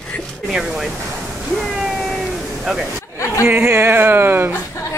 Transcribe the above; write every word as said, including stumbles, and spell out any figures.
Everyone. Yay! Okay. Yeah.